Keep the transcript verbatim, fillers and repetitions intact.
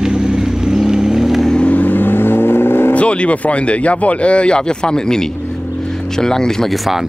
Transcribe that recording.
So, liebe Freunde, jawohl, äh, ja, wir fahren mit Mini. Schon lange nicht mehr gefahren.